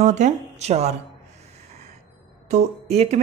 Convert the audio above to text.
होते हैं? 4। तो एक में।